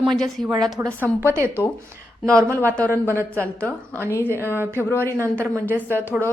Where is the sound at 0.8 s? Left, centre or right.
Right.